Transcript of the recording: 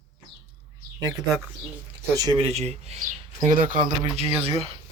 Ne kadar taşıyabileceği, ne kadar kaldırabileceği yazıyor.